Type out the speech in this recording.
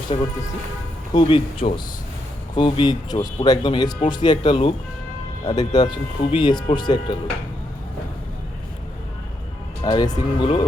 চেষ্টা করতেছি। খুবই জোস, খুবই জোস, পুরো একদম স্পোর্টসই একটা লুক দেখতে পাচ্ছেন, খুবই স্পোর্টসি একটা লুক। আর রেসিং ব্লু।